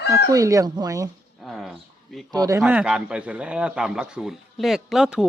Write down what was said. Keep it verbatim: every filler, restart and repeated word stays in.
มาคุยเรื่องหวย อ่าวิเคราะห์ ตัวได้มา คาดการณ์ไปเสร็จแล้วตามหลักสูตร เลขเราถูก